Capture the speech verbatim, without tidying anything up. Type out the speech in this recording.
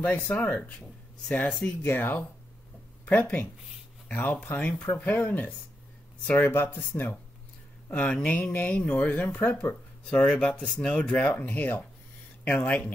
By Sarge. Sassy Gal Prepping. Alpine Preparedness. Sorry about the snow. Uh, Nay Nay Northern Prepper. Sorry about the snow, drought, and hail. And lightning.